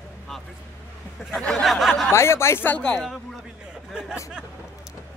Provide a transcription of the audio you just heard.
भाई, ये 22 साल का है।